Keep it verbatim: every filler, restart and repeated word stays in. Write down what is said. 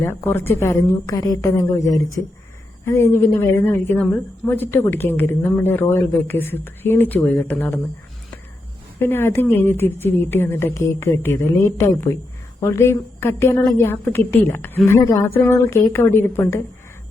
കുറച്ച് കരഞ്ഞു, കരയട്ടെ എന്നൊക്കെ വിചാരിച്ച്. അത് കഴിഞ്ഞ് പിന്നെ വരുന്ന വഴിക്ക് നമ്മൾ മൊജിറ്റോ കുടിക്കാൻ കയറി. നമ്മുടെ റോയൽ ബേക്കേഴ്സ്. ക്ഷീണിച്ചു പോയി കേട്ടോ നടന്ന്. പിന്നെ അതും കഴിഞ്ഞ് തിരിച്ച് വീട്ടിൽ വന്നിട്ടാണ് കേക്ക് കട്ട് ചെയ്തത്. ലേറ്റായി പോയി. ഓൾറെഡി കട്ട് ചെയ്യാനുള്ള ഗ്യാപ്പ് കിട്ടിയില്ല. ഇന്നലെ രാത്രി മുതൽ കേക്ക് അവിടെ ഇരിപ്പുണ്ട്.